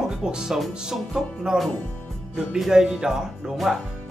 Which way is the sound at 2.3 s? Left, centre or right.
Centre.